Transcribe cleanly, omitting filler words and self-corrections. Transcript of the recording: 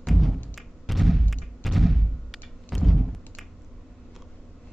(no speech)